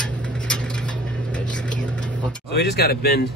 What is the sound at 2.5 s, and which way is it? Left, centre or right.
Speech, left.